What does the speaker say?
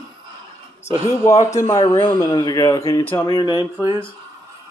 So who walked in my room a minute ago? Can you tell me your name, please?